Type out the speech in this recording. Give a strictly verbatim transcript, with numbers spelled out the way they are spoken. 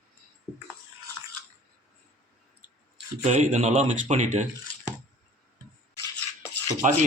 இப்போ இதை நல்லா மிக்ஸ் பண்ணிவிட்டு இப்போ பார்த்தீங்கன்னா.